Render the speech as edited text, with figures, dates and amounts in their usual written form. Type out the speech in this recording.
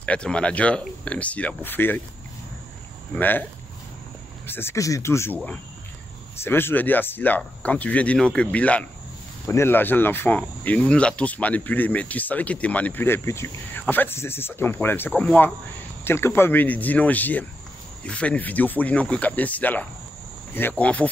Être manager, même s'il a bouffé. Mais c'est ce que je dis toujours. Hein. C'est même chose que je dis à Sylla. Quand tu viens dire non que Bilan prenait l'argent de l'enfant, il nous a tous manipulés, mais tu savais qu'il était manipulé et puis tu... En fait, c'est ça qui est mon problème. C'est comme moi, quelqu'un peut me dire non, j'aime. Il faut faire une vidéo, il faut dire non que Capitaine Sylla là, il est con, il faut